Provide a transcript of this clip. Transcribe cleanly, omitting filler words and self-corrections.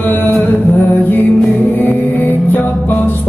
Γυμνή κι.